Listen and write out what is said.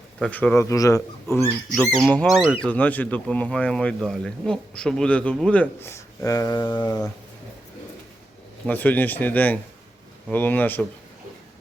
Так що раз вже допомагали, то значить допомагаємо і далі. Ну, що буде, то буде. На сьогоднішній день головне, щоб